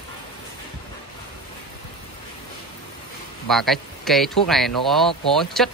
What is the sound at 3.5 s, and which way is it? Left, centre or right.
Speech, centre.